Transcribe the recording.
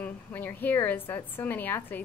When you're here is that so many athletes.